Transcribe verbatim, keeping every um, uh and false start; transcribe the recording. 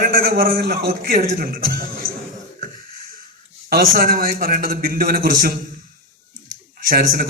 പറയേണ്ടൊക്കെ പറഞ്ഞില്ല, ഒക്കെ അടിച്ചിട്ടുണ്ട്. അവസാനമായി പറയേണ്ടത് ബിന്ദുവിനെ കുറിച്ചും ഷാരിസിനെ.